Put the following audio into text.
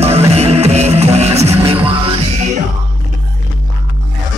Olympic Games. We want it all.